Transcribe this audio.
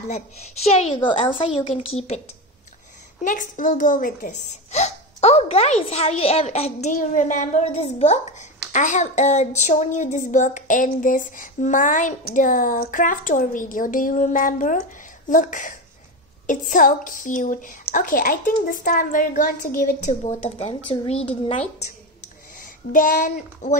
Here you go, Elsa, you can keep it. Next, we'll go with this. Oh, guys, have you ever, do you remember this book? I have shown you this book in this my craft tour video. Do you remember? Look, it's so cute. Okay, I think this time we're going to give it to both of them to read at night. Then what